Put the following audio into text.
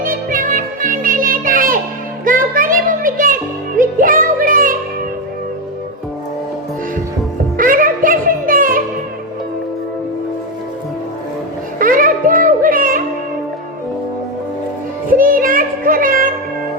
प्रवास मांडायला येत आहे. गावकरी भूमिकेत विद्या उघडे, आराध्या शिंदे, आराध्या उघडे, श्रीराज खरात.